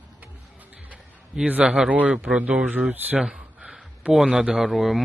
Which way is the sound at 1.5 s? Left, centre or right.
Centre.